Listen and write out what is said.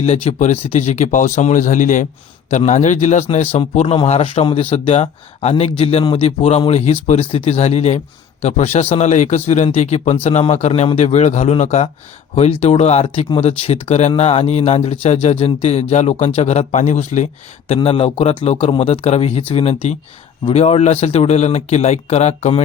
जिल्ह्याची परिस्थिती जी की पावसामुळे झालेली आहे. तर नांदेड जिल्हाच नाही, संपूर्ण महाराष्ट्रामध्ये सध्या अनेक जिल्ह्यांमध्ये पुरामुळे हीच परिस्थिती झालेली आहे. तर प्रशासनाला एकच विनंती आहे की पंचनामा करण्यामध्ये वेळ घालू नका. होईल तेवढं आर्थिक मदत शेतकऱ्यांना आणि नांदेडच्या ज्या लोकांच्या घरात पाणी घुसले त्यांना लवकरात लवकर मदत करावी हीच विनंती. व्हिडिओ आवडला असेल तर व्हिडिओला नक्की लाईक करा, कमेंट.